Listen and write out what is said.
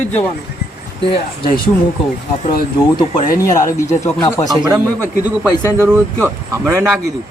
જ જવાનું. તે જઈશું, હું કહું, આપણે જોવું તો પડે ને યાર, અરે બીજા ચોક ના ફસાઈ હમણાં મેં કીધું કે પૈસાની જરૂર કયો, હમણાં ના કીધું.